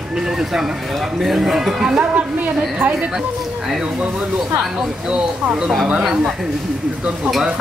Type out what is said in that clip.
មានលក់ទូរស័ព្ទណា អត់មានឥឡូវអត់មានទេថៃវា ហើយមើលលក់បានលក់យកទុន7ទុន7។